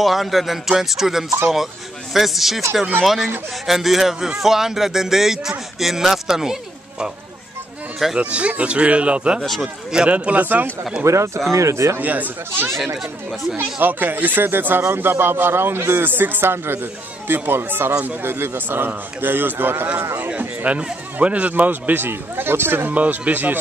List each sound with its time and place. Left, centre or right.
0.0 s speech: centre
8.2 s speech: right
9.4 s speech: centre
9.9 s speech: right
11.1 s a man's voice: right
11.5 s speech: right
12.0 s a man's voice: right
20.2 s speech: right
22.8 s speech: right